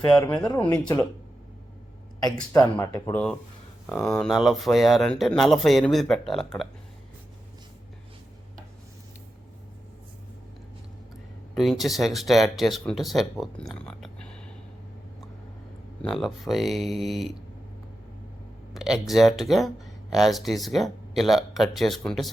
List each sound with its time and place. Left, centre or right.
0.1 s speech: centre
2.2 s speech: centre
4.3 s speech: centre
11.5 s speech: centre
16.0 s speech: centre
18.7 s a sound: centre
19.0 s speech: centre